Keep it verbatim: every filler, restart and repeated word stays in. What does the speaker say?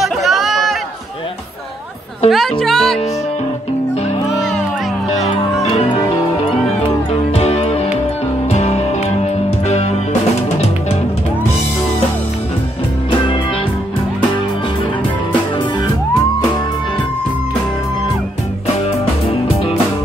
George! Go, George!